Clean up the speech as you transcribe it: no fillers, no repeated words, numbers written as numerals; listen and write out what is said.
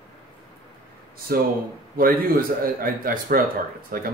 So what I do is I spread out targets. Like, I'm